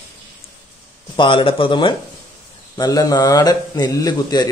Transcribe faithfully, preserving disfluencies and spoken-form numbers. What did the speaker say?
പാലട പ്രഥമൻ, നല്ല നാടൻ നെല്ല് കുത്തി അരി.